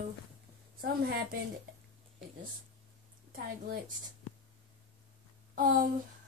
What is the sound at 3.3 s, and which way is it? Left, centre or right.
Speech, right.